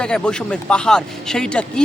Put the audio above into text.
জায়গায় বৈষম্যের পাহাড়, সেইটা কি?